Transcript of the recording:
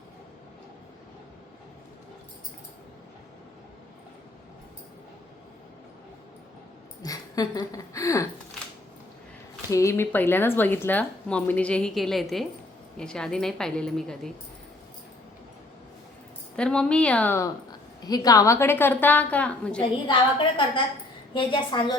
हे मी पहिल्यांदाच बघितलं मम्मीने जेही केलं आहे ते, याच्या आधी नाही पाहिलेलं मी कधी. तर मम्मी, हे गावाकडे करता का म्हणजे? ही गावाकडे करतात. हे ज्या.